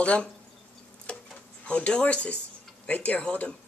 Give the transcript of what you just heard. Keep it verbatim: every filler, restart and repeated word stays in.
Hold them. Hold the horses. Right there, hold them.